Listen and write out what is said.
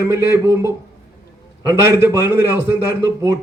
MLA ആയി പോകുമ്പോൾ 2011 അവസ്ഥ എന്തായിരുന്നു?